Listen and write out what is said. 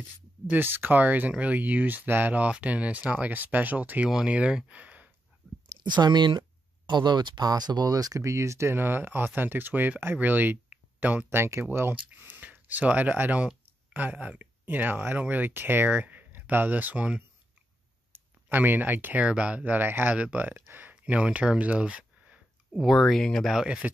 This car isn't really used that often. It's not like a specialty one either. So, I mean, although it's possible this could be used in a Authentics wave, I really don't think it will. So I don't really care about this one. I mean, I care about it that I have it, but, you know, in terms of worrying about if it's